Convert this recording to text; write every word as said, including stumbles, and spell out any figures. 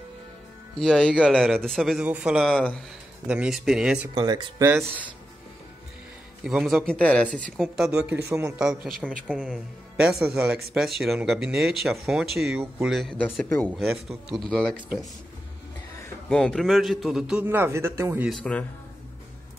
E aí galera, dessa vez eu vou falar da minha experiência com o AliExpress. E vamos ao que interessa. Esse computador aqui ele foi montado praticamente com peças do AliExpress, tirando o gabinete, a fonte e o cooler da C P U. O resto tudo do AliExpress. Bom, primeiro de tudo, tudo na vida tem um risco, né?